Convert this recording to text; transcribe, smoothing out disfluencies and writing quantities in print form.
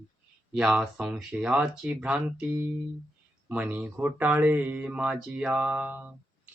या संशयाची भ्रांती मनी घोटाळे माझिया.